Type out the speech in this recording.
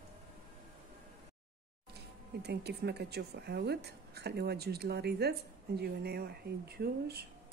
إذا كيف ما كتشوفوا عاود خليو هاد جوج الغريزات، نجيو هنايا واحد جوج.